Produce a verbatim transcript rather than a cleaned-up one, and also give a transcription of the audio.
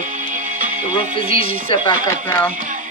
The roof is easy to set back up now.